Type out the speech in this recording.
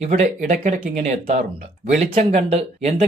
ഇവിടെ ഇടയ്ക്കിടയ്ക്കിങ്ങനെ എത്താറുണ്ട്. വെളിച്ചം കണ്ട്.